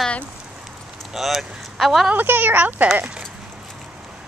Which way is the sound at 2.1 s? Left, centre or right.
Right.